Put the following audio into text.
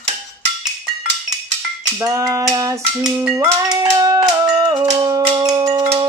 Barasuayo.